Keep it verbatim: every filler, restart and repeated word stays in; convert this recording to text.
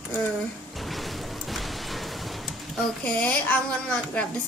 Uh, okay, I'm gonna grab this.